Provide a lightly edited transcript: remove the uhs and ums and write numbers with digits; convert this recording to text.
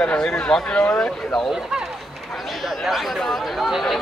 That lady's walking over there? No.